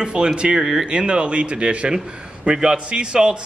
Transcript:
Beautiful interior in the Elite Edition. We've got sea salt.